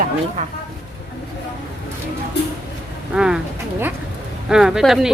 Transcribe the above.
แบบนี้ค่ะ อย่างเงี้ย ไปตำหนิ